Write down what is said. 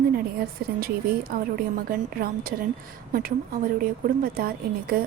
நடிகர் சிரஞ்சீவி, அவருடைய மகன் ராம்சரண் மற்றும் அவருடைய குடும்பத்தார் இன்னைக்கு